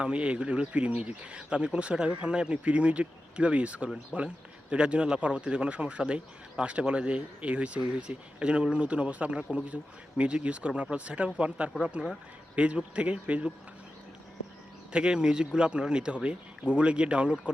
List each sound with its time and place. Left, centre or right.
0.0 s speech: right
14.9 s speech: centre